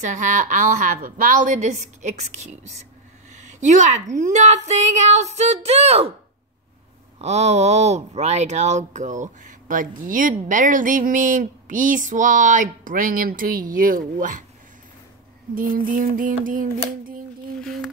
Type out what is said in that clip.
And I'll have a valid excuse. You have nothing else to do! Oh, all right, I'll go. But you'd better leave me in peace while I bring him to you. Ding, ding, ding, ding, ding, ding, ding, ding.